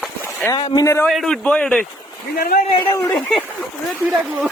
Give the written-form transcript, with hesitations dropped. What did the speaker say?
হ্যাঁ, মিনের ওই এডে উঠবো, এডে। মিনার ভাই, এটা উড়ে, উড়ে তুই রাখবো।